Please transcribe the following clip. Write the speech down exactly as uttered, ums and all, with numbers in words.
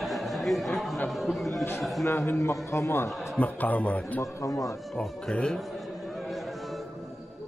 الحين إحنا كل اللي شفناه المقامات. مقامات. مقامات. Okay.